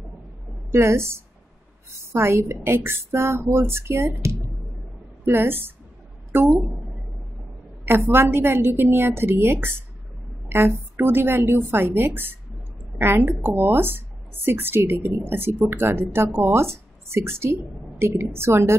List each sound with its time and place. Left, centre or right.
0.7 s a woman's voice: right
5.2 s a woman's voice: right
7.8 s a woman's voice: right